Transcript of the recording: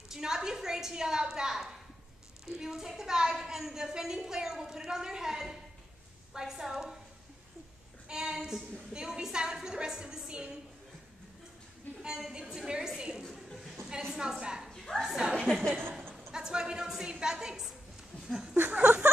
Do not be afraid to yell out bag. We will take the bag and the offending player will put it on their head, like so, and they will be silent for the rest of the scene. And it's embarrassing, and it smells bad. So that's why we don't say bad things.